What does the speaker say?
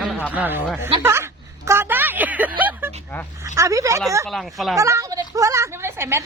อาบน้ำเอาไหม กอดได้ อ่ะพี่เพชรถือ ฝรั่งฝรั่ง ฝรั่งฝรั่ง ไม่ได้ใส่แมส